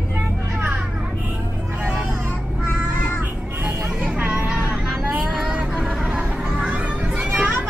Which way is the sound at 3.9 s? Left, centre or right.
Right.